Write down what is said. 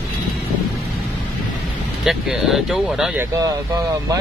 Chắc chú hồi đó giờ có mới.